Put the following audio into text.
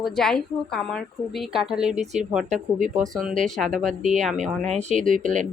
যাই হোক, আমার খুবই কাঁঠালের বিচির ভর্তা খুবই পছন্দের। সাদা ভাত দিয়ে আমি অনায়াসেই 2 প্লেট।